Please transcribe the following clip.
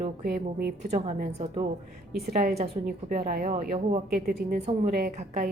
그의 몸이 부정하면서도 이스라엘 자손이 구별하여 여호와께 드리는 성물에 가까이.